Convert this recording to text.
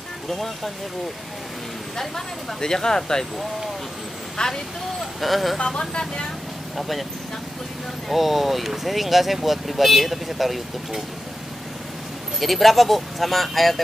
Udah makan ya, Bu. Dari mana ini, Bang? Dari Jakarta, Ibu. Oh. Hari itu Pak Bondan ya. Apanya? Yang kulinernya. Oh iya, saya sih enggak, saya buat pribadi aja tapi saya taruh YouTube, Bu. Jadi berapa, Bu? Sama air teh?